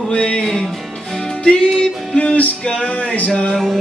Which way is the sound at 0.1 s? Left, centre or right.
Left.